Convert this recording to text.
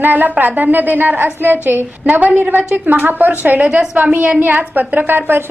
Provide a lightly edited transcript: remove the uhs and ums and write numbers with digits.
प्राधान्य देणार असल्याचे नवनिर्वाचित महापौर शैलजा स्वामी यांनी आज पत्रकार परिषदेत.